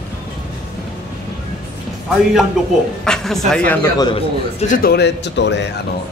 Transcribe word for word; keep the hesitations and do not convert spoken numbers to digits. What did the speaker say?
サイアンドコー。サイアンドコーでもちょちょっと俺ちょっと俺あの。